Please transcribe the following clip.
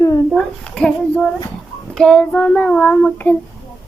Televizyondan var mı?